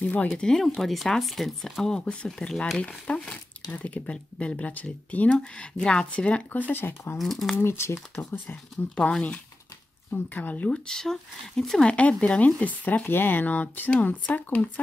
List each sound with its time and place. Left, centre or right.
0.0 s speech: left
0.3 s speech: centre
6.7 s speech: left
7.2 s speech: centre
7.5 s speech: left
9.1 s speech: centre
10.9 s speech: centre
11.9 s speech: left